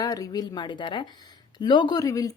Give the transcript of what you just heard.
Reveal ಮಾಡಿದ್ದಾರೆ. Logo reveal.